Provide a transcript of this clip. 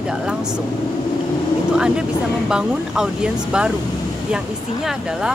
Tidak langsung, itu Anda bisa membangun audiens baru yang isinya adalah